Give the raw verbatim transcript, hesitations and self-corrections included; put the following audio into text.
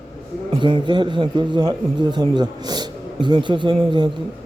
삽니다.